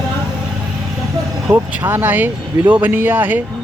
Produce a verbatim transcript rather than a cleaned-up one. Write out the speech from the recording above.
खूप छान आहे, विलोभनीय आहे.